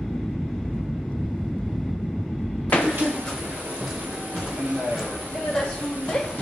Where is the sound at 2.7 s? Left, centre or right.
Left.